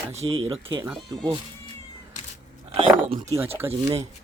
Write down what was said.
다시 이렇게 놔두고, 아이고 물기가 아직까지 있네.